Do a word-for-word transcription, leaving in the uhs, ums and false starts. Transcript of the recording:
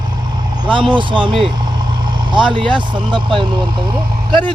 Ramaswamy alias ಸಂದಪ್ಪ ಎನ್ನುವಂಥವರು ಖರೀದಿ.